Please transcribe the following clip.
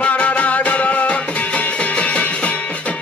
(no speech)